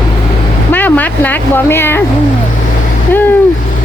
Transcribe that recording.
มามัดหนักบ่แม่